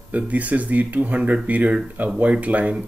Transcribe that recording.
This is the 200 period white line.